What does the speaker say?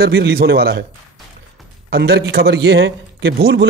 भी रिलीज होने वाला है। अंदर की खबर यह है कि भूल।